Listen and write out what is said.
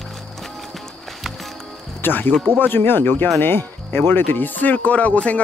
자, 이걸 뽑아주면 여기 안에 애벌레들이 있을 거라고 생각.